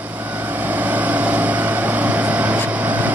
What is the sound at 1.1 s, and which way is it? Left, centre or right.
Vehicle, right.